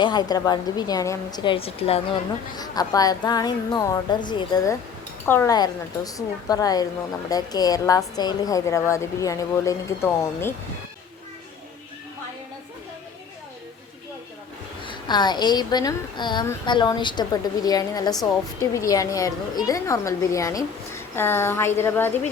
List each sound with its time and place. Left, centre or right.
0.0 s a woman's voice: centre
14.8 s a woman's voice: centre